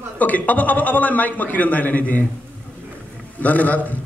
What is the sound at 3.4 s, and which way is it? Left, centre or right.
Speech, left.